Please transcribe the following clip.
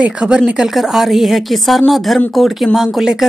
एक खबर निकल कर आ रही है कि सरना धर्म कोड की मांग को लेकर।